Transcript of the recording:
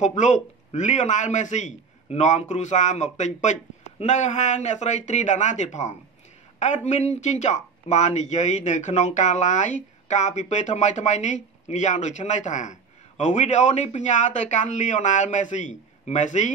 ភពលោក Lionel Messi នាំគ្រួសារមកទិញពេជ្រនៅហាងអ្នកស្រីទ្រីដាណាទៀតផង។ Admin ជីងចក់បាននិយាយនៅក្នុងការ live កាលពីពេលថ្មីៗនេះយ៉ាងដូចនេះថា វីដេអូនេះផ្ញើទៅកាន់ Lionel Messi។ Messi។